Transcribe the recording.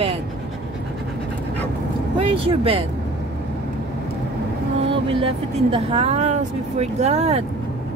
Bed. Where is your bed? Oh, we left it in the house. We forgot.